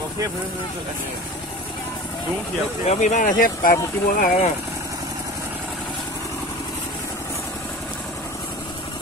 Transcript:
เทพคืออันนี้ สูงเขียว เดี๋ยวมีมากนะเทพปลาบุกที่ม่วงมากนะ